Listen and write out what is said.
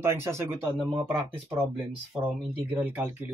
Tayong sasagutan ng mga practice problems from integral calculus.